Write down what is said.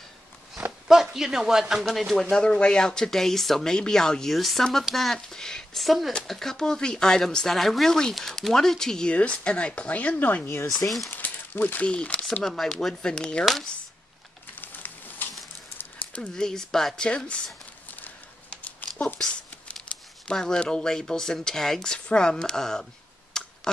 But you know what? I'm going to do another layout today, so maybe I'll use some of that. A couple of the items that I really wanted to use and I planned on using would be some of my wood veneers, these buttons, whoops, my little labels and tags from